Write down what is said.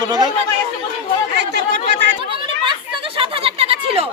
মোটামুটি 5 থেকে 7 হাজার টাকা ছিল।